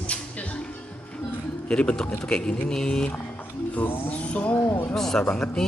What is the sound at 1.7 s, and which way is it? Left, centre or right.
Speech, centre.